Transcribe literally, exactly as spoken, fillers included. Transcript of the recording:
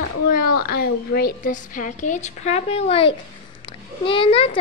Well, I rate this package probably like, yeah, not.